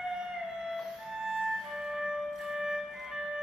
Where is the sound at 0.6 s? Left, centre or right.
Centre.